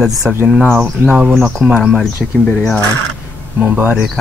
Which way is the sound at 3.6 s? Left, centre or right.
Right.